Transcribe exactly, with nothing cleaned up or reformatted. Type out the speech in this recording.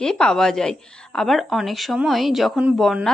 পাওয়া যায়। আবার অনেক সময় যখন বন্যা।